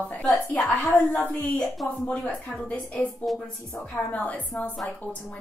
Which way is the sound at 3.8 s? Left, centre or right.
Left.